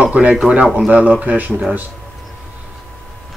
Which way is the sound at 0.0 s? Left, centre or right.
Centre.